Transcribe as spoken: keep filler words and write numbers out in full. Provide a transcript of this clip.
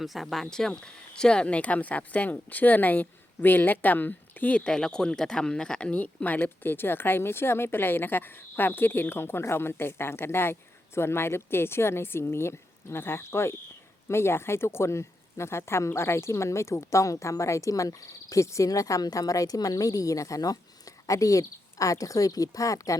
สาบานเชื่อมเชื่อในคำสาปแช่งเชื่อในเวรและกรรมที่แต่ละคนกระทำนะคะ อันนี้ My Love J เชื่อใครไม่เชื่อไม่เป็นไรนะคะ ความคิดเห็นของคนเรามันแตกต่างกันได้ ส่วน My Love J เชื่อในสิ่งนี้นะคะ ก็ ไม่อยากให้ทุกคนนะคะทำอะไรที่มันไม่ถูกต้องทำอะไรที่มันผิดศีลธรรมทำอะไรที่มันไม่ดีนะคะเนาะ อดีตอาจจะเคยผิดพลาดกัน